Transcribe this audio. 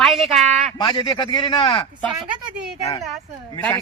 पाहिले का? माझ्या देखत गेली ना. ती सांगत होती त्यांना असं. मी. काय?